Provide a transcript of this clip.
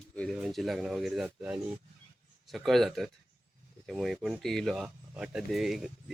देवांची लग्न वगैरे जातात आणि सकळ जातात. त्याच्यामुळे कोणती इलो वाटत देवी.